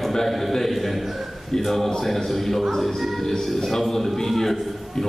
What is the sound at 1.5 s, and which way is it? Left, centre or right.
A man's voice, centre.